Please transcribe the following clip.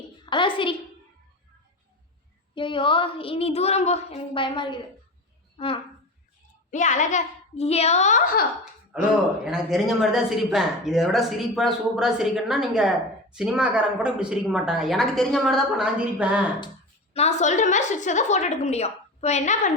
அதான் சரி. ஐயோ, இனி தூரம் போ, எனக்கு பயமாக இருக்குது. ஆ, நீ அழகா. ஐயோ. ஹலோ, எனக்கு தெரிஞ்ச மாதிரி தான் சிரிப்பேன். இதை விட சிரிப்பாக சூப்பராக சிரிக்கணும்னா நீங்கள் சினிமாக்காரங்க கூட இப்படி சிரிக்க மாட்டாங்க. எனக்கு தெரிஞ்ச மாதிரி தான் இப்போ நான் சிரிப்பேன். நான் சொல்கிற மாதிரி சிரிச்சா தான் ஃபோட்டோ எடுக்க முடியும். இப்போ என்ன பண்ணுற?